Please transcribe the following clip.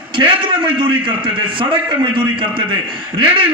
खेत में मजदूरी करते थे, सड़क पे मजदूरी करते थे, रेड़ी।